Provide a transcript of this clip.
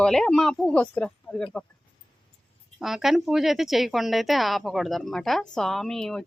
అమ్మ పువ్వు కోసుకురా, అది కూడా పక్క. కానీ పూజ అయితే చేయకుండా అయితే ఆపకూడదు అనమాట. స్వామి.